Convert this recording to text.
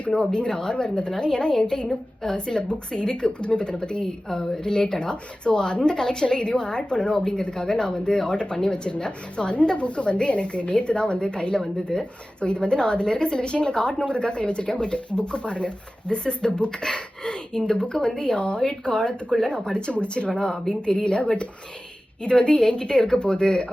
அப்படிங்கிற ஆர்வம் இருந்ததுனால, ஏன்னா என்கிட்ட இன்னும் சில புக்ஸ் இருக்குது புதுமைப்பித்தனை பற்றி ரிலேட்டடாக. ஸோ அந்த கலெக்ஷனில் இதையும் ஆட் பண்ணணும் அப்படிங்கிறதுக்காக நான் வந்து ஆர்டர் பண்ணி வச்சிருந்தேன். ஸோ அந்த புக்கு வந்து எனக்கு நேற்று தான் வந்து கையில் வந்தது. ஸோ இது வந்து நான் அதில் இருக்க சில விஷயங்களை காட்டணுங்கிறதுக்காக கை வச்சிருக்கேன். பட் புக்கு பாருங்கள், this is the book. இந்த புக்கை வந்து என் ஆயுட்காலத்துக்குள்ளே நான் படித்து முடிச்சிருவேனா அப்படின்னு தெரியல. பட் இது வந்து என்கிட்ட இருக்க போகுது.